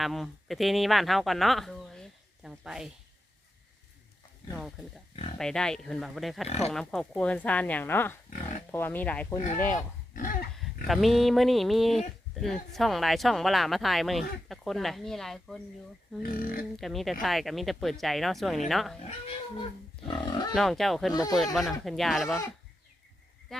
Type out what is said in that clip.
มประเพณีบ้านเฮาก่อนเนาะ โดย จังไปน้องเพิ่นก็ไปได้เพิ่นว่าบ่ได้ขัดข้องน้ำครอบครัวเพิ่นซ่านหยังเนาะเพราะว่ามีหลายคนอยู่แล้วก็มีมื้อนี้มีช่องหลายช่องบ่ล่ะมาถ่ายมื้อนี้จักคนน่ะ มีหลายคนอยู่ ก็มีแต่ถ่ายก็มีแต่เปิดใจเนาะช่วงนี้เนาะ น้องเจ้าเพิ่นบ่เปิดบ่น่ะเพิ่นยาแล้วบ่